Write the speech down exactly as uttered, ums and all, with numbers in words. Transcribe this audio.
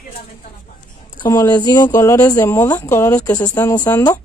Como les digo, colores de moda, colores que se están usando.